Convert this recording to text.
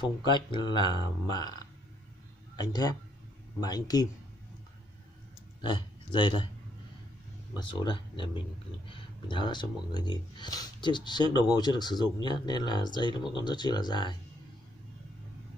Phong cách là mạ ánh thép, mạ ánh kim. Đây, dây đây, mặt số đây, để mình tháo ra cho mọi người nhìn. Chiếc đồng hồ chưa được sử dụng nhé, nên là dây nó vẫn còn rất chi là dài.